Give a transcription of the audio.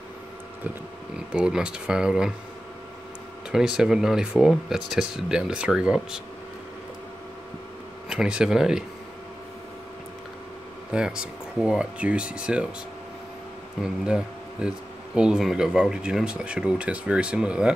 The board must have failed on. 2794, that's tested down to 3 volts. 2780. They are some quite juicy cells. And there's all of them have got voltage in them, so they should all test very similar to that.